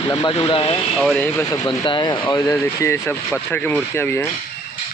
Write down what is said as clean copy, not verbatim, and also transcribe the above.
लंबा चौड़ा है और यहीं पर सब बनता है। और इधर देखिए सब पत्थर की मूर्तियाँ भी हैं।